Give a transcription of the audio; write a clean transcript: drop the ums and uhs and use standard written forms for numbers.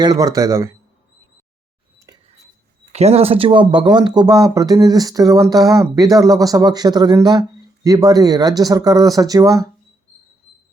ಕೇಳಿ ಬರ್ತಾ ಇದ್ದಾವೆ. ಕೇಂದ್ರ ಸಚಿವ ಭಗವಂತ್ ಖೂಬಾ ಪ್ರತಿನಿಧಿಸುತ್ತಿರುವಂತಹ ಬೀದರ್ ಲೋಕಸಭಾ ಕ್ಷೇತ್ರದಿಂದ ಈ ಬಾರಿ ರಾಜ್ಯ ಸರ್ಕಾರದ ಸಚಿವ.